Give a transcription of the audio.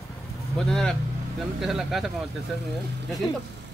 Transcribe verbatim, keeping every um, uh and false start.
Voy a tener la, tenemos que hacer la casa con el tercer nivel. Yo siento.